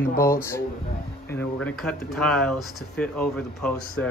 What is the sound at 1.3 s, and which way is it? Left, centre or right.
Speech, centre.